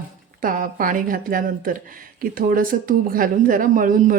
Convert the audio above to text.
पाणी घातल्यानंतर की थोडंसं तूप घालून जरा मळून.